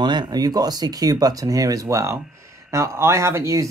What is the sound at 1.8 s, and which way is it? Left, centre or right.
Speech, right.